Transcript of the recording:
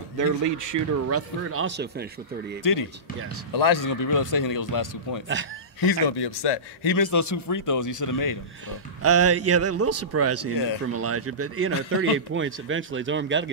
Their lead shooter, Rutherford, also finished with 38 points. Did he? Yes. Elijah's going to be real upset he didn't get those last 2 points. He's going to be upset. He missed those 2 free throws. He should have made them. So. Yeah, they're a little surprising from Elijah, but, you know, 38 points. Eventually his arm got to get